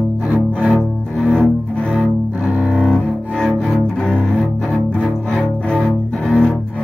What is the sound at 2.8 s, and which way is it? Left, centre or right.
Cello, centre.